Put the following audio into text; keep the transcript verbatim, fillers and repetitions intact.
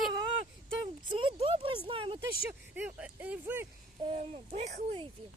Ага, то це ми добре знаємо те, що е, е, ви е, брехливі.